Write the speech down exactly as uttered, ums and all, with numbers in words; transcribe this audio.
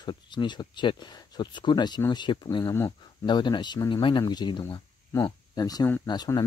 Sotsni sotchet sotsku na·simang sep ong·enga mo. Indakode na·simangni mai namgijani donga mo. Na·simang na·song.